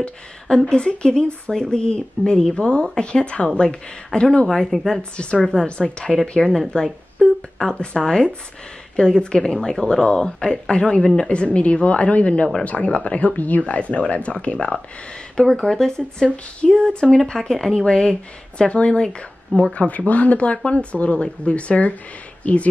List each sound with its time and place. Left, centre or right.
0.5 s a woman's voice: centre
5.1 s a woman's voice: left
15.4 s a woman's voice: centre
16.8 s a woman's voice: centre